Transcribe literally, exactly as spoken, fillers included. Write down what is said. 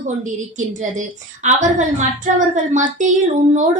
கொண்டிருக்கின்றது. அவர்கள் மற்றவர்கள் மத்தியில் உன்னோடு.